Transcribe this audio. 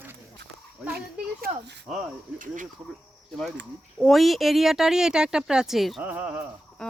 ওই এরিয়াটারই এটা একটা প্রাচীর। হ্যাঁ হ্যাঁ হ্যাঁ।